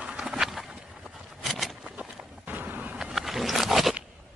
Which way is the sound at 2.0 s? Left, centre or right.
Right.